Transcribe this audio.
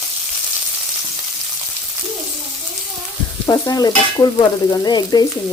பசங்களை இப்போ ஸ்கூல் போகிறதுக்கு வந்து எக் ரைஸ் செஞ்சு.